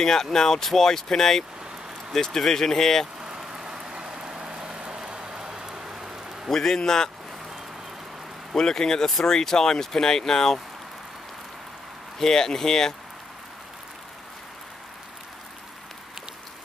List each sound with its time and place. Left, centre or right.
0.0 s speech: centre
3.3 s vehicle: right
4.6 s a sound: right
6.5 s speech: centre
8.5 s speech: left
12.2 s speech: centre